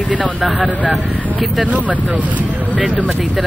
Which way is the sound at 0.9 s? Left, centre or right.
Centre.